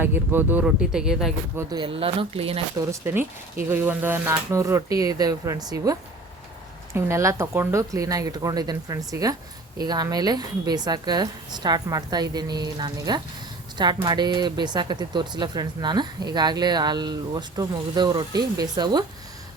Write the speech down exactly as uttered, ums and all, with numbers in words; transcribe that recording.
ಆಗಿರ್ಬೋದು, ರೊಟ್ಟಿ ತೆಗೆಯೋದಾಗಿರ್ಬೋದು, ಎಲ್ಲನೂ ಕ್ಲೀನಾಗಿ ತೋರಿಸ್ತೀನಿ. ಈಗ ಈ ಒಂದು ನಾಲ್ಕುನೂರು ರೊಟ್ಟಿ ಇದ್ದಾವೆ ಫ್ರೆಂಡ್ಸ್ ಇವು. ಇವನ್ನೆಲ್ಲ ತಗೊಂಡು ಕ್ಲೀನಾಗಿ ಇಟ್ಕೊಂಡಿದ್ದೀನಿ ಫ್ರೆಂಡ್ಸ್. ಈಗ ಈಗ ಆಮೇಲೆ ಬೇಸಾಕ ಸ್ಟಾರ್ಟ್ ಮಾಡ್ತಾ ಇದ್ದೀನಿ ನಾನೀಗ. ಸ್ಟಾರ್ಟ್ ಮಾಡಿ ಬೇಸಾಕತ್ತಿ ತೋರಿಸಿಲ್ಲ ಫ್ರೆಂಡ್ಸ್ ನಾನು. ಈಗಾಗಲೇ ಅಲ್ಲಿ ಅಷ್ಟು ಮುಗ್ದವು ರೊಟ್ಟಿ ಬೇಸವು.